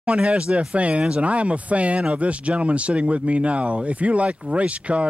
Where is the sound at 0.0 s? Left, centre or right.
Right.